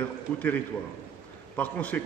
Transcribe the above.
Ou territoires. Par conséquent,